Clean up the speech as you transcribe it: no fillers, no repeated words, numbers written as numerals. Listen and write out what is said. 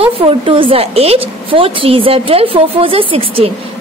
4 2s are 8, 4 3s are 12, 4 4s are 16.